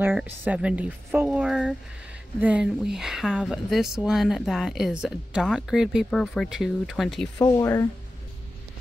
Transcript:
$1.74. Then we have this one that is dot grid paper for $2.24.